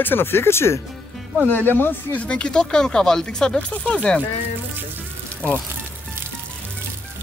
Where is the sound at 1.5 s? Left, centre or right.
Left.